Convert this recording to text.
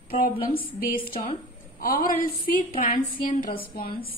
Problems based on RLC transient response.